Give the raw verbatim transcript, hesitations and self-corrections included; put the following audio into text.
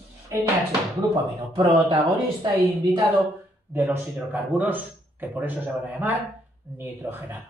N H dos, grupo amino, protagonista e invitado de los hidrocarburos, que por eso se van a llamar nitrogenados.